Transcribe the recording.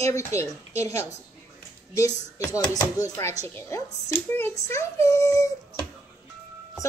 Everything. It helps. This is going to be some good fried chicken. I'm super excited. So